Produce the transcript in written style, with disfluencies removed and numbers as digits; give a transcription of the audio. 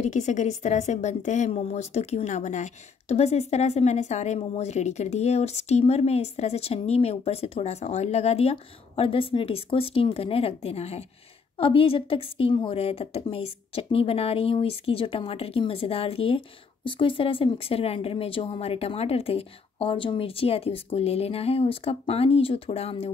तरीके से अगर इस तरह से बनते हैं मोमोज़ तो क्यों ना बनाए। तो बस इस तरह से मैंने सारे मोमोज़ रेडी कर दिए और स्टीमर में इस तरह से छन्नी में ऊपर से थोड़ा सा ऑयल लगा दिया और 10 मिनट इसको स्टीम करने रख देना है। अब ये जब तक स्टीम हो रहा है तब तक मैं इस चटनी बना रही हूँ। इसकी जो टमाटर की मज़ेदार की है उसको इस तरह से मिक्सर ग्राइंडर में जो हमारे टमाटर थे और जो मिर्ची आती उसको ले लेना है और उसका पानी जो थोड़ा हमने।